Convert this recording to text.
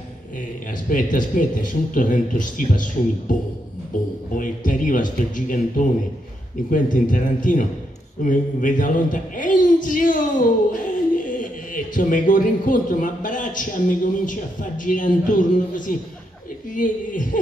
Aspetta, aspetta, sotto sento sti passoni, boom, boom, boom, e ti arriva sto gigantone di Quentin Tarantino, mi vede da lontano, Enzio! E insomma, mi corre incontro, mi abbraccia, mi comincia a far girare intorno così.